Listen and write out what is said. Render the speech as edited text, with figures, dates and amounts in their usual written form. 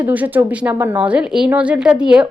224 number nozzle. এই নজেলটা দিয়ে